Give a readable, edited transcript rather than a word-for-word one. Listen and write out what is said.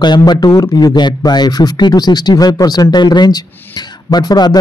Coimbatore you get by 50 to 65 percentile range, but for other